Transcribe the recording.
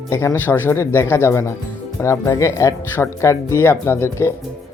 এখানে সরাসরি দেখা যাবে না, মানে আপনাকে অ্যাড শর্টকাট দিয়ে আপনাদেরকে।